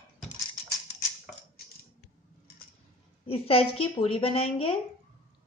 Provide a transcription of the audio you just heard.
इस साइज की पूरी बनाएंगे।